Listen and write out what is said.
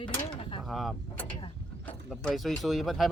เด้อนะคะ ครับ ค่ะ เราไปซุยๆไทย